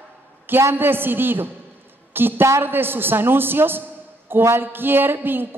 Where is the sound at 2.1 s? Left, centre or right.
Right.